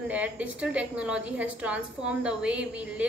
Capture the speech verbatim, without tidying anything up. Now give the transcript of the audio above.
That digital technology has transformed the way we live.